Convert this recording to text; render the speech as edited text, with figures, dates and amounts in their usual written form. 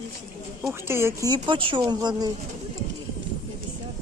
Ух ти, які, і по чому вони?